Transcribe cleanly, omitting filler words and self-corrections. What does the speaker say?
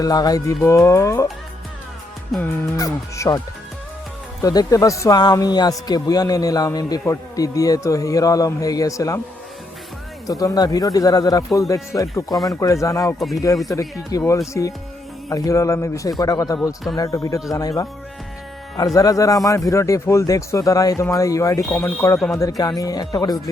লাগাই দিব শর্ট। তো দেখতে পাচ্ছ আমি আজকে বুয়া নিয়ে নিলাম MP40 দিয়ে, তো হিরো আলম হয়ে গিয়েছিলাম। তো তোমরা ভিডিওটি যারা যারা ফুল দেখছো একটু কমেন্ট করে জানাও ভিডিওর ভিতরে কি কি বলছি আর হিরো আলমের বিষয়ে কটা কথা বলছি, তোমরা একটু ভিডিওতে জানাইবা। আর যারা যারা আমার ভিডিওটি ফুল দেখছো তারা এই তোমার ইউআইডি কমেন্ট করো, তোমাদেরকে আমি একটা করে।